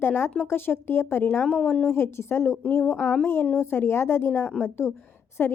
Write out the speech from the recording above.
ಧನಾತ್ಮಕ ಶಕ್ತಿಯ ಪರಿಣಾಮವನ್ನು ಹೆಚ್ಚಿಸಲು ನೀವು ಆಮೆಯನ್ನು ಸರಿಯಾದ ದಿನ ಮತ್ತು.